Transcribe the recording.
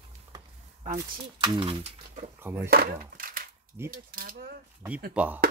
망치? 가만히 있어봐. 니빠.